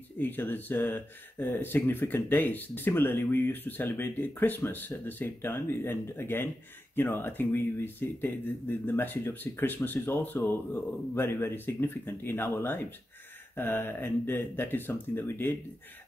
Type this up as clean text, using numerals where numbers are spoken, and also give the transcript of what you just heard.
Each other's significant days. Similarly, we used to celebrate Christmas at the same time, and again, I think we see the message of Christmas is also very, very significant in our lives. And that is something that we did.